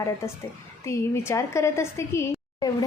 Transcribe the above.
मारत असते. ती विचार करत असते की एवढ्या.